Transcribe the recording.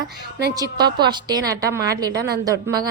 ನನ್ನ ಚಿಕ್ಕ ಪಾಪು ಅಷ್ಟೇನು ಹಠ ಮಾಡಲಿಲ್ಲ. ನನ್ನ ದೊಡ್ಡ ಮಗ.